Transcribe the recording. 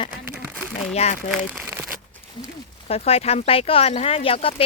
ไม่ยากเลย ค่อยๆทำไปก่อนนะฮะเดี๋ยวก็เป็น